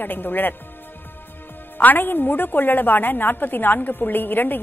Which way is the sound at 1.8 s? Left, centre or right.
Left.